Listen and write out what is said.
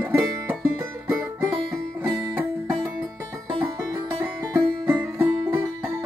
(no speech)